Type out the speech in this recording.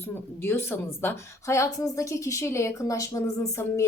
diyorsanız da hayatınızdaki kişiyle yakınlaşmanızın, samimiyet